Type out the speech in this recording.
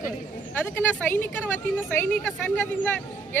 ಅದಕ್ಕೆ ನಾ ಸೈನಿಕರ ವತಿಯಿಂದ, ಸೈನಿಕ ಸಂಘದಿಂದ.